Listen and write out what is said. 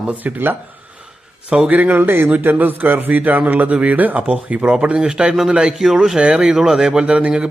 താമസിച്ചിട്ടില്ല. സൗകര്യങ്ങളുണ്ട്. 750 square feet ആണുള്ളത് വീട്. അപ്പോൾ ഈ പ്രോപ്പർട്ടി നിങ്ങൾക്ക് ഇഷ്ടമായിട്ടുണ്ടെന്ന് ലൈക്ക് ചെയ്തോളൂ, ഷെയർ ചെയ്തോളൂ. അതേപോലെ തന്നെ നിങ്ങൾക്ക്